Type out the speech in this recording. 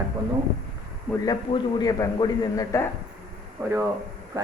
നടക്കുന്നു. മുല്ലപ്പൂ ചൂടിയ പെൺകൊടി നിന്നിട്ട് ഒരു.